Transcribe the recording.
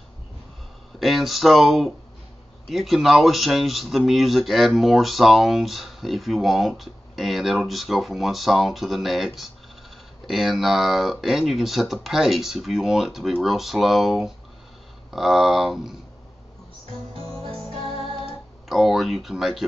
And so you can always change the music, add more songs if you want, and it'll just go from one song to the next. And you can set the pace if you want it to be real slow, or you can make it